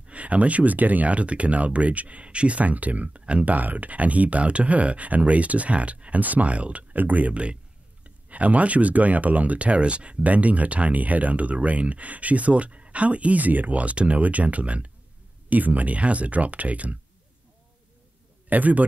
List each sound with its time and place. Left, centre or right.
0.0 s speech: right
18.5 s a man's voice: right